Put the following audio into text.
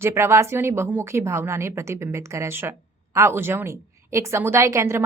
જે પ્રવાસીઓની બહુમુખી ભાવનાને પ્રતિબિંબિત કરે છે. આ ઉજવણી એક સમુદાય કેન્દ્રમાં.